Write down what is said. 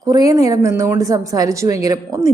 കുറേ നേരം നിന്നുകൊണ്ട് സംസാരിച്ചുവെങ്കിലും ഒന്ന്.